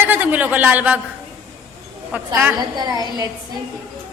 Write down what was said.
का तुम्ही लोक लालबाग पक्का? चाललं तर आहे, let's see.